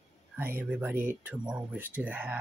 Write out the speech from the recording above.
Hi everybody, tomorrow we still have.